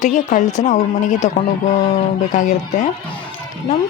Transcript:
ಕಳಸನ ಅವ್ರ ಮನೆಗೆ ತಗೊಂಡು ಹೋಗಬೇಕಾಗಿರುತ್ತೆ. ನಮ್ಮ.